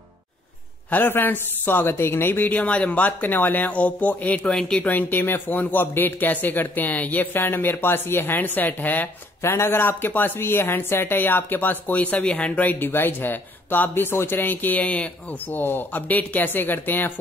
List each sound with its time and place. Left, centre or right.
0.8 s speech: left